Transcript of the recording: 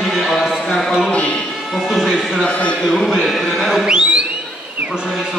Oraz Skarpa Lublin. Powtórzę jeszcze raz te kluby trenerów, którzy zaproszeni są.